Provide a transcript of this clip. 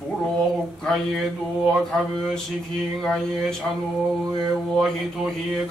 北海道株式会社の上を人ひ。